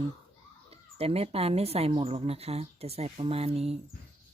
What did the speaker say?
แต่แม่ปลาไม่ใส่หมดหรอกนะคะ จะใส่ประมาณนี้